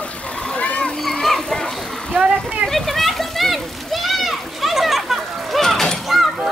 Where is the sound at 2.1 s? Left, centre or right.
Right.